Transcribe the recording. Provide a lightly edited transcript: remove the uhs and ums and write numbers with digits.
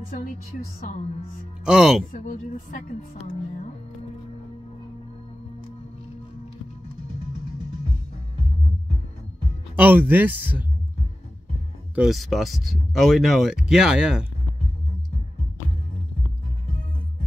It's only two songs. Oh. So we'll do the second song now. Oh, this Ghostbusters. Oh, wait, no. Yeah.